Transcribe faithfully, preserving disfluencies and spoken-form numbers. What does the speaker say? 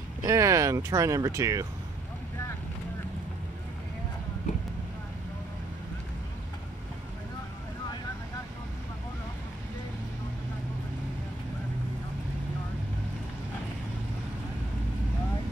And try number two.